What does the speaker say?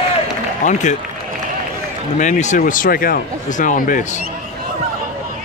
Onkit, the man you said would strike out, is now on base.